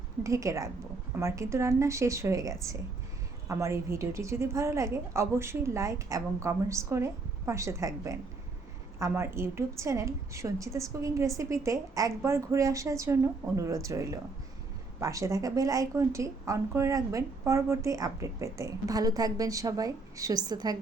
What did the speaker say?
ঢেকে রাখবো। আমার কিন্তু রান্না শেষ হয়ে গেছে। আমার এই ভিডিওটি যদি ভালো লাগে অবশ্যই লাইক এবং কমেন্টস করে পাশে থাকবেন। আমার ইউটিউব চ্যানেল সঞ্চিতাস কুকিং রেসিপিতে একবার ঘুরে আসার জন্য অনুরোধ রইল। পাশে থাকা বেল আইকনটি অন করে রাখবেন পরবর্তী আপডেট পেতে। ভালো থাকবেন সবাই, সুস্থ থাকবেন।